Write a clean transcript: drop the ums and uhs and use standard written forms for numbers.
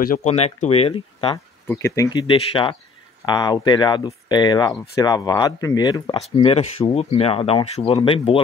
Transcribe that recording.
Eu conecto ele, tá? Porque tem que deixar o telhado ser lavado primeiro, as primeiras chuvas, primeiro, dar uma chuva bem boa.